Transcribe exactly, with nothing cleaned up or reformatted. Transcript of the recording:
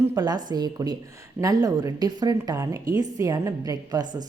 சிம்பிளாக செய்யக்கூடிய நல்ல ஒரு டிஃப்ரெண்ட்டான ஈஸியான பிரேக்ஃபாஸ்ட்.